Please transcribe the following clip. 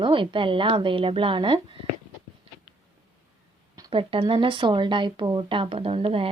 ഇപ്പോൾ എല്ലാം അവൈലബിൾ ആണ്. പെട്ടെന്ന് തന്നെ സോൾഡായി പോകട്ടോ. അപ്പോൾ അതുകൊണ്ട്.